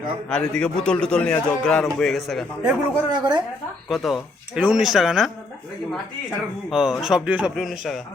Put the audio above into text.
আর এদিকে বোতল টোতল নিয়ে ঝগড়া আরম্ভ হয়ে গেছে গা। এগুলো কত টাকা করে? কত? এটা 19 টাকা না? ও, সবটি 19 টাকা।